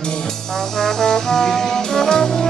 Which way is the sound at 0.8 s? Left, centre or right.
Centre.